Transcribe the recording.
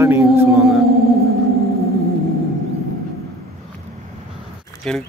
சொல்லுவாங்க. எனக்கு.